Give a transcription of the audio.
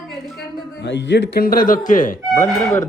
ഈ എടുക്കണ്ട ഇതൊക്കെ. ഇവിടെ എന്തിനാ വെറുതെ?